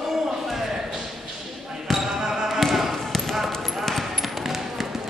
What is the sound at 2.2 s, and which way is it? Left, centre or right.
Basketball bounce, centre.